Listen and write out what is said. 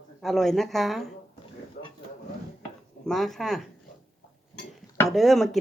อร่อยนะคะ มาค่ะ มาเด้อมากิน